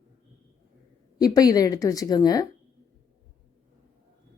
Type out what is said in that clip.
இப்போ இதை எடுத்து வச்சுக்கோங்க.